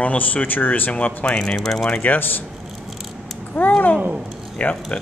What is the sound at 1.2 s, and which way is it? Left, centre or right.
Speech, centre.